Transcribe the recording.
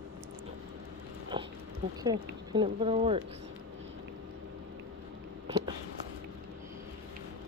Okay, peanut butter works.